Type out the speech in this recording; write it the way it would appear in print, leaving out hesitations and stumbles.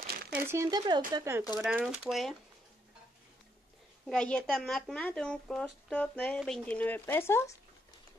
El siguiente producto que me cobraron fue galleta Magma de un costo de 29 pesos.